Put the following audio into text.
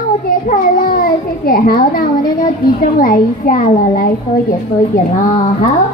午节快乐，谢谢。好，那我们妞妞集中来一下了，来多一点，多一点喽。好。